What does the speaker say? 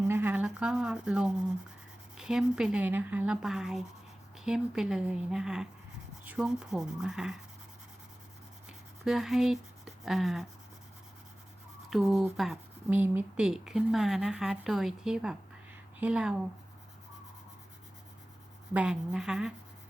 นะคะ แล้วก็ลงเข้มไปเลยนะคะ ระบายเข้มไปเลยนะคะ ช่วงผมนะคะ เพื่อให้ ดูแบบมีมิติขึ้นมานะคะ โดยที่แบบให้เรา แบ่งนะคะ